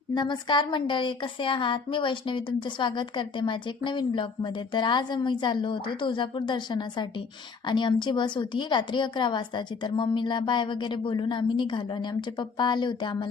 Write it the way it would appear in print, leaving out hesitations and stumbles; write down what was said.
नमस्कार मंडळी, कसे आहात? मी वैष्णवी तुमचे स्वागत करते माझे एक नवीन ब्लॉगमध्ये. तर आज आम्ही चाललो होतो तुळजापूर दर्शनासाठी आणि आमची बस होती रात्री 11 वाजताची. तर मम्मीला बाय वगैरे बोलून आम्ही निघालो आणि आमचे पप्पा आले होते आम्हाला.